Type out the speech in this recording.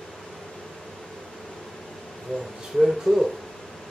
Oh, it's very cool.